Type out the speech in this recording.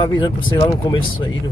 Avisando pra você lá no começo aí do